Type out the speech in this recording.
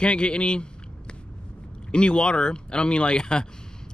Can't get any water. I don't mean like.